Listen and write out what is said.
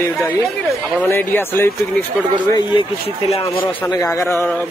ଯୋଉଟାକି ଆପଣମାନେ ଏଇଠିକି ଆସିଲେ ବି ପିକନିକ୍ ସ୍ପଟ୍ କରିବେ। ଇଏ କିଛି ଥିଲା ଆମର ସାନଘାଗରା।